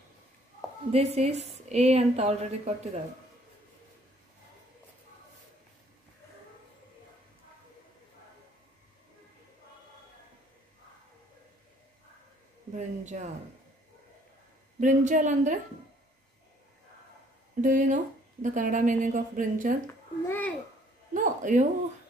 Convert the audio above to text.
This is A ಅಂತ already ಕೊಟ್ಟಿದ್ದಾರೆ. Brinjal. Brinjal ಅಂದರೆ, do you know the Kannada meaning of brinjal? No. No, ಅಯ್ಯೋ.